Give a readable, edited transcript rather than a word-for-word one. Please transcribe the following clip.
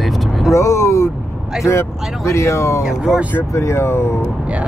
Safe to me. Road trip video. I don't like it. Yeah, of course. Road trip video. Yeah.